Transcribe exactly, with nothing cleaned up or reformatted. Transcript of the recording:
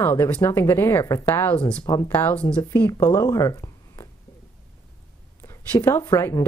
There was nothing but air for thousands upon thousands of feet below her. She felt frightened.